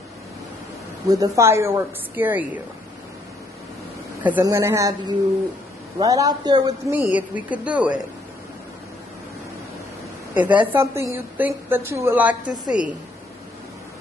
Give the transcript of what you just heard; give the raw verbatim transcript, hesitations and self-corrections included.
Will the fireworks scare you? 'Cause I'm gonna have you right out there with me if we could do it. Is that something you think that you would like to see?